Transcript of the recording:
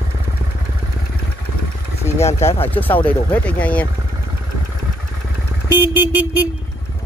Xi nhan trái phải trước sau đầy đủ hết anh em.